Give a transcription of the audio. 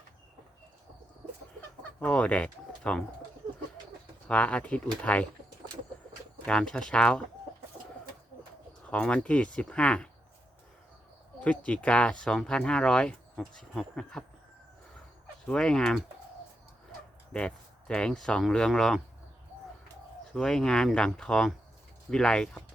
โอ้แดดส่อง ฟ้าอาทิตย์อุทัย ยามเช้าๆ ของวันที่ 15 พฤศจิกา 2566 นะครับ สวยงาม แดดแสงส่องเรืองรอง สวยงามดังทอง วิไลครับ